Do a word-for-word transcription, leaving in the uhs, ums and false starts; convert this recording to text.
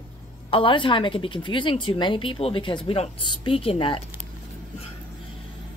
A lot of time it can be confusing to many people because we don't speak in that.